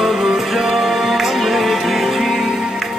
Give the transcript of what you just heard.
জলে ভিজি।